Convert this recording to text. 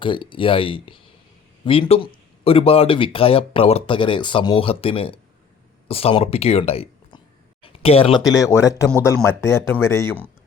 യായി വീണ്ടും ഒരുപാട് വിഖായ പ്രവർത്തകരെ സമൂഹത്തിന് സമർപ്പിക്കുകയുണ്ടായി. കേരളത്തിലെ ഒരറ്റം മുതൽ മറ്റേ അറ്റം വരെയും.